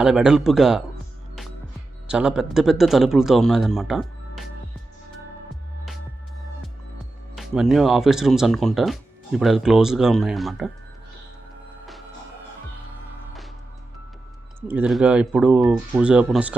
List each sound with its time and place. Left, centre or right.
0.0 s speech: centre
2.0 s speech: centre
7.3 s speech: centre
14.7 s speech: centre